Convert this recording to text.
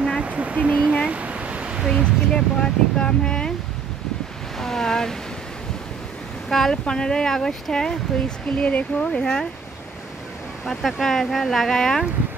ना छुट्टी नहीं है तो इसके लिए बहुत ही कम है। और कल 15 अगस्त है तो इसके लिए देखो इधर पताका ऐसा लगाया।